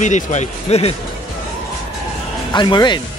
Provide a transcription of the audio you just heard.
Be this way. And we're in.